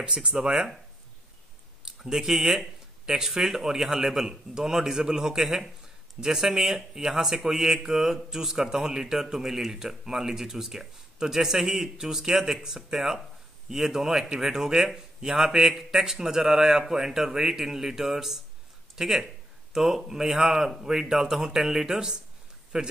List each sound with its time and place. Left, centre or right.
0.0 s speech: right
1.9 s a man's voice: centre